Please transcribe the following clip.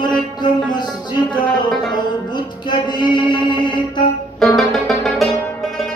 مسجد او بتکدې ته.